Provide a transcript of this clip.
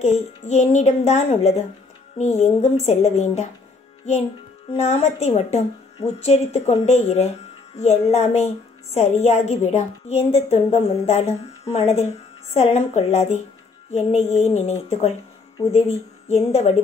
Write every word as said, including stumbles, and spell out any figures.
என்னிடம்தான் உள்ளது. நீ எங்கும் செல்ல வேண்டாம். என் நாமத்தை மட்டும் உச்சரித்து கொண்டே இரு. எல்லாமே சரியாகிவிடும். எந்த துன்பம் வந்தாலும் மனதில் சலனம் கொள்ளாதே. என்னையே நினைத்துக்கொள். உதவி எந்த வடி.